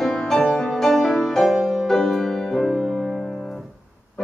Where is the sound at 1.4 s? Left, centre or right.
Centre.